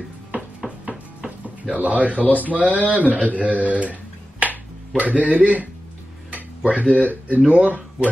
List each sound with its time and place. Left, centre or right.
0.3 s a sound: right
2.3 s speech: right
4.4 s finger snapping: right
5.2 s speech: right
6.3 s dishes: right
7.0 s speech: right